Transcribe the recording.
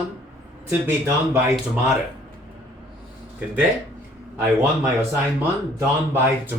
To be done by tomorrow. 근데 I want my assignment done by tomorrow.